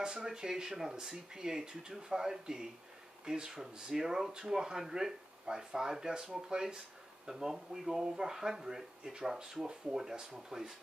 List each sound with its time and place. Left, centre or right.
0.0 s speech: centre